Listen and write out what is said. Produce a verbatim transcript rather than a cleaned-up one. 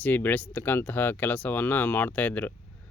ಬೆಳೆಸ್ತಕ್ಕಂತಹ ಕೆಲಸವನ್ನು ಮಾಡ್ತಾಯಿದ್ರು.